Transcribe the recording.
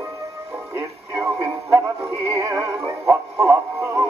His fume instead of tears was full of.